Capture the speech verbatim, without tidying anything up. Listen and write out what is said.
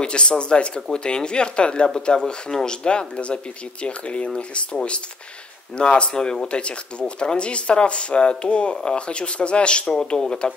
Создать какой-то инвертор для бытовых нужд, да, для запитки тех или иных устройств на основе вот этих двух транзисторов, то хочу сказать, что долго так.